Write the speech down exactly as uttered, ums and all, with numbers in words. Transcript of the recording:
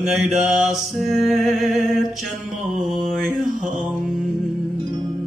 Ngày đã xếp chân môi hồng.